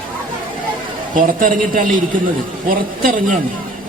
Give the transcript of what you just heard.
പുറത്തിറങ്ങിയിട്ടാണ് ഇരിക്കുന്നത്. പുറത്തിറങ്ങാണ്.